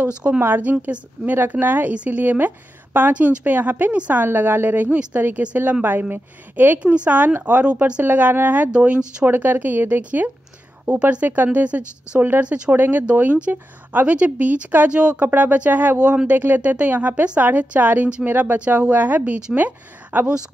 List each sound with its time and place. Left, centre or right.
0.2 s a woman's voice: right
8.7 s a woman's voice: centre
9.2 s a woman's voice: right
12.7 s a woman's voice: right; by 15.1 s centre
15.1 s a woman's voice: right